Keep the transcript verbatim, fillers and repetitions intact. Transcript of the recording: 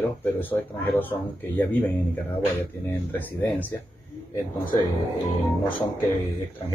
Pero esos extranjeros son que ya viven en Nicaragua, ya tienen residencia, entonces eh, no son que extranjeros.